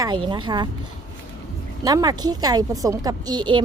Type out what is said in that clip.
ก่นะคะ น้ำหมักขี้ไก่ผสมกับ EM.